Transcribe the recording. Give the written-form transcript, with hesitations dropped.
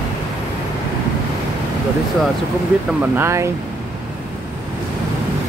So this Sukhumvit number 9.